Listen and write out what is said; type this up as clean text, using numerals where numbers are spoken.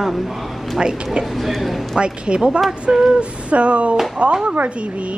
like cable boxes. So all of our TV